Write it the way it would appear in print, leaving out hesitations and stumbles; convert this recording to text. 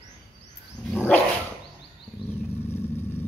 (no speech)